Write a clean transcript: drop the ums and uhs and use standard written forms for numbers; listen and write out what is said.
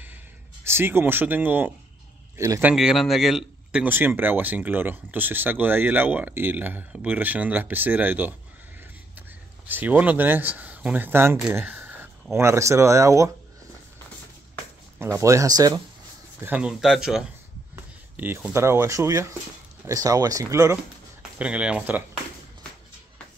Sí, como yo tengo el estanque grande aquel, tengo siempre agua sin cloro. Entonces saco de ahí el agua y voy rellenando las peceras y todo. Si vos no tenés un estanque o una reserva de agua, la podés hacer dejando un tacho y juntar agua de lluvia. Esa agua es sin cloro. Esperen que les voy a mostrar.